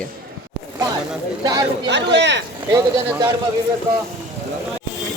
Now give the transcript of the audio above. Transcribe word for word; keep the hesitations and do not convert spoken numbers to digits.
ચાર રૂપિયા એક હજાર ને ચારમાં વિવેક.